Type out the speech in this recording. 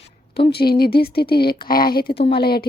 तुमची निधी स्थिती काय आहे ते तुम्हाला या.